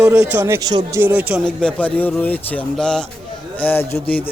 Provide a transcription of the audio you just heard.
রয়েছে, অনেক সবজি রয়েছে, অনেক ব্যাপারীও রয়েছে। আমরা যদি